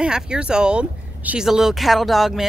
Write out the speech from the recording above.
A half years old. She's a little cattle dog.